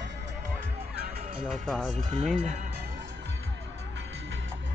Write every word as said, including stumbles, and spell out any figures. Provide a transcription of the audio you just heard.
Olha a outra árvore que linda.